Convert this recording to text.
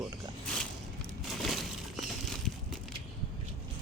കൊടുക്കാം.